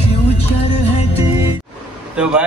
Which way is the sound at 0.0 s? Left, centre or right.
Left.